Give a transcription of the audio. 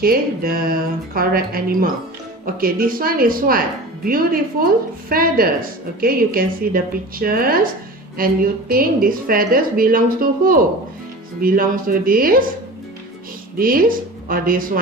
Okay, the correct animal. Okay, this one is what? Beautiful feathers. Okay, you can see the pictures and you think these feathers belongs to who? Belongs to this, this, or this one.